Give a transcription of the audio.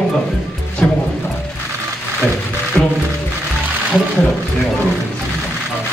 공간을 제공합니다. 네, 그럼 사진 촬영 진행하도록 하겠습니다.